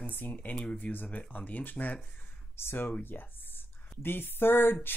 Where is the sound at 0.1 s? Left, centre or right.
Left.